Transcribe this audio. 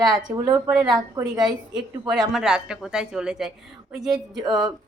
আছে বলে ওর পরে রাগ করি গাইস, একটু পরে আমার রাগটা কোথায় চলে যায়। ওই যে।